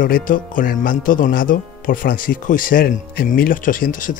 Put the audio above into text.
Loreto con el manto donado por Francisco Isern en 1875.